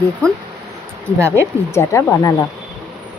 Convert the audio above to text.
দেখুন কীভাবে পিৎজাটা বানালাম।